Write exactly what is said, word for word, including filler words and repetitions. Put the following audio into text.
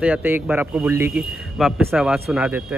जाते एक बार आपको बुल्ली की वापस से आवाज़ सुना देते हैं।